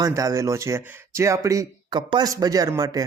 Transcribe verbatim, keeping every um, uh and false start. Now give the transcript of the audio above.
બાંધ આવેલો છે, જે આપણી કપાસ બજાર માટે.